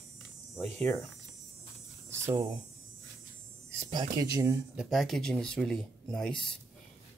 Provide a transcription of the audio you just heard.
Right here. So the packaging is really nice.